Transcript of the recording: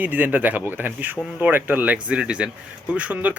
ডিজাইনটা দেখাবো। দেখেন কি সুন্দর একটা লাক্সারি ডিজাইন, খুবই সুন্দর।